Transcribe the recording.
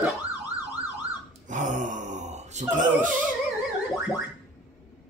Oh, so close.